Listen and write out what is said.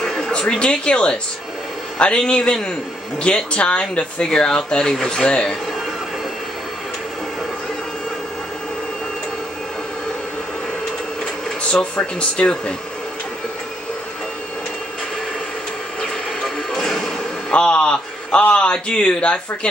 It's ridiculous. I didn't even get time to figure out that he was there. It's so freaking stupid. Dude, I freaking